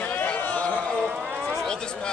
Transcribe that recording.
Hold this.